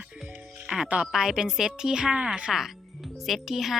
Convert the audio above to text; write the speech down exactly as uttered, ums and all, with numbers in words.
อ่าต่อไปเป็นเซตที่ ห้า ค่ะ เซตที่